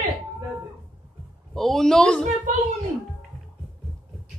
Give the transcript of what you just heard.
Oh no. This man following me.